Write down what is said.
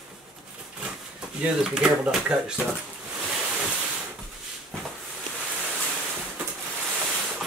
You do this, be careful not to cut yourself.